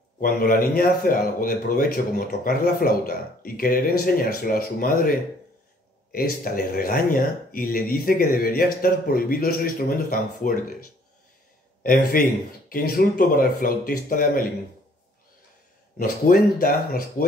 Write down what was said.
Cuando la niña hace algo de provecho como tocar la flauta y querer enseñárselo a su madre, esta le regaña y le dice que debería estar prohibido esos instrumentos tan fuertes. En fin, qué insulto para el flautista de Hamelín. Nos cuenta